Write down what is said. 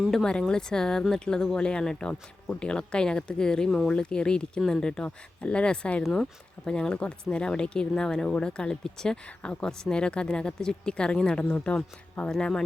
മരങ്ങൾ ചേർന്നിട്ടുള്ളത് പോലെയാണ് കേട്ടോ. കുട്ടികളൊക്കെ അതിനകത്ത് കയറി മുകളിൽ കയറി ഇരിക്കുന്നുണ്ട് കേട്ടോ. നല്ല രസമായിരുന്നു. അപ്പോൾ ഞങ്ങൾ കുറച്ച് നേരം അവിടേക്ക് ഇരുന്ന് അവനെ കൂടെ കളിപ്പിച്ച് ആ കുറച്ച് നേരമൊക്കെ അതിനകത്ത് ചുറ്റിക്കറങ്ങി നടന്നു കേട്ടോ. അപ്പോൾ അവൻ ആ.